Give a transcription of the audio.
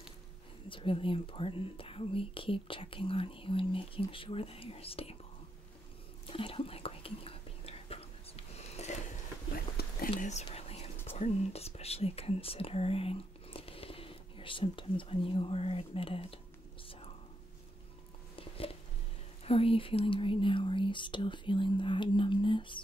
It's really important that we keep checking on you and making sure that you're stable. I don't like waking you up either, I promise. But it is really important, especially considering your symptoms when you were admitted. So, how are you feeling right now? Are you still feeling that numbness?